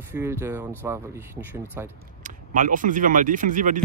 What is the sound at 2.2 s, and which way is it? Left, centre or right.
Speech, right.